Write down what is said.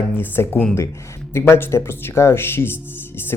Секунди. Як бачите, я просто чекаю 6 секунд.